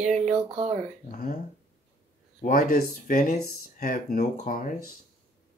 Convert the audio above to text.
There are no cars. Why does Venice have no cars?